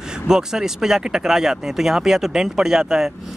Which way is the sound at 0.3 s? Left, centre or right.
Centre.